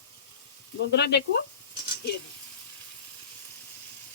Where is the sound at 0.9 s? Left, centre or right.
Left.